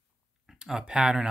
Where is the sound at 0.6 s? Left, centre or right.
Centre.